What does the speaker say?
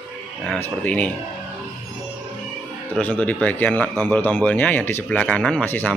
Nah, seperti ini. Terus untuk di bagian tombol-tombolnya yang di sebelah kanan masih sama.